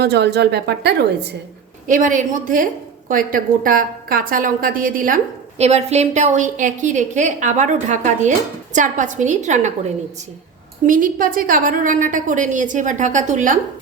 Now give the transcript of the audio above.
জল জল ব্যাপারটা রয়েছে। এবার এর মধ্যে কয়েকটা গোটা কাঁচা লঙ্কা দিয়ে দিলাম। এবার ফ্লেমটা ওই একই রেখে আবারও ঢাকা দিয়ে 4-5 মিনিট রান্না করে নিচ্ছি। মিনিট পাঁচেক আবারও রান্নাটা করে নিয়েছি। এবার ঢাকা তুললাম।